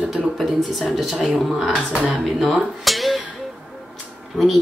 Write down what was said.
Natulog pa din si Sandra tsaka yung mga aso namin, no? We need